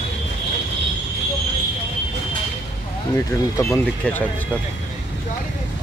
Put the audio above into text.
Metre तो बंद दिखे शायद इसका।